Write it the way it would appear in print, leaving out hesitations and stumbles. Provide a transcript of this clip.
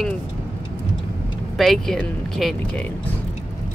Bacon candy canes.